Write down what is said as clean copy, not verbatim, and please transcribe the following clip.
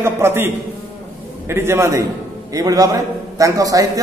ପ୍ରତୀକ ଏଠି ଜେମା ଦେଇ। ଏଇଭଳି ଭାବରେ ତାଙ୍କ ସାହିତ୍ୟ।